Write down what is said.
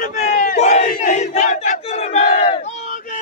में कोई नहीं था टक्कर में।